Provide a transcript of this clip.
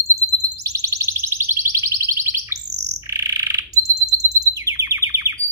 (no speech)